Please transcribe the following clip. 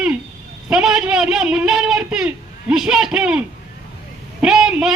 समाजवाद या मूल्यांवरती विश्वास ठेवून प्रेम.